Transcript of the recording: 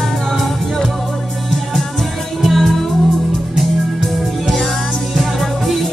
ปลอบโยนยามใจเหงา ยามที่เราคิด